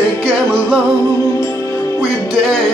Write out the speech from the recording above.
Came along, we.